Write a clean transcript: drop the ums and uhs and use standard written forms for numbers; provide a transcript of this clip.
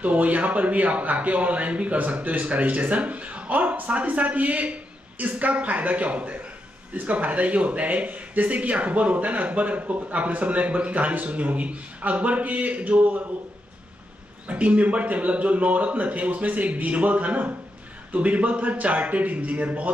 तो यहाँ पर भी आप आके ऑनलाइन भी कर सकते हो इसका रजिस्ट्रेशन। और साथ ही साथ ये इसका फायदा क्या होता है, इसका फायदा ये होता है जैसे कि अकबर होता है ना, अकबर, आपको आपने सबने अकबर की कहानी सुनी होगी। अकबर के जो टीम मेंबर थे, मतलब जो नवरत्न थे, उसमें से एक बीरबल था ना, तो बीरबल था चार्टेड इंजीनियर, बहुत।